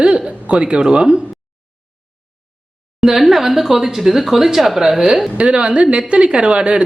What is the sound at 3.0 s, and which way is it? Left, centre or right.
Speech, centre.